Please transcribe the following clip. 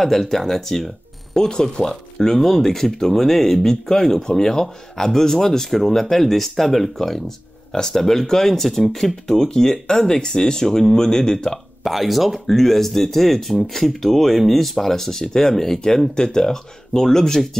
D'alternative. Autre point, le monde des crypto-monnaies et Bitcoin au premier rang a besoin de ce que l'on appelle des stablecoins. Un stablecoin, c'est une crypto qui est indexée sur une monnaie d'État. Par exemple, l'USDT est une crypto émise par la société américaine Tether, dont l'objectif